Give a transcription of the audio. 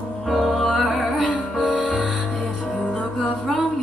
More. If you look up from